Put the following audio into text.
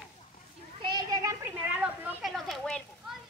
Si ustedes llegan primero a los bloques, los devuelvo.